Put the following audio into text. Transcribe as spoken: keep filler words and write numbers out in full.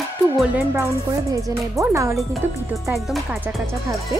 একটু golden brown করে ভেজে নেব, না হলে কিন্তু ভিতরটা একদম কাঁচা কাঁচা থাকবে।